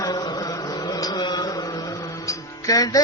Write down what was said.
(no speech)